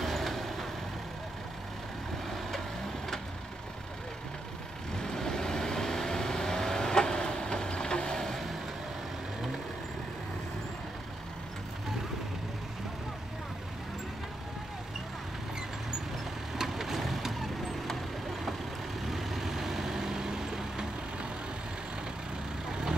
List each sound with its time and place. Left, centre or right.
0.0 s vehicle: centre
2.2 s vehicle: centre
4.9 s vehicle: centre
16.5 s boat: centre
19.0 s vehicle: centre
22.7 s vehicle: centre